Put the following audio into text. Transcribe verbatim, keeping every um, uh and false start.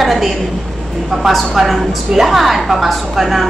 Na din. Papasok ka ng eskwelahan, papasok ka ng